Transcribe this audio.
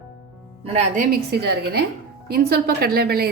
ನೋಡಿ, ಅದೇ ಮಿಕ್ಸಿ ಜಾರ್ಗೆ ಇನ್ನು ಸ್ವಲ್ಪ ಕಡಲೆಬೇಳೆ.